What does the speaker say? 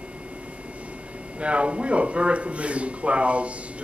Now, we are very familiar with clouds.